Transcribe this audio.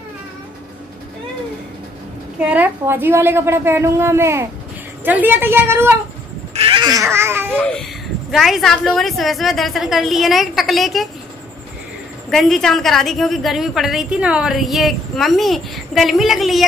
कह रहा है फौजी वाले कपड़े पहनूंगा मैं। जल्दी तैयार करूँ अब। गाइस आप लोगों ने सुबह सुबह दर्शन कर लिए ना एक टकले के, गंजी चांद करा दी क्योंकि गर्मी पड़ रही थी ना। और ये मम्मी गर्मी लग रही है।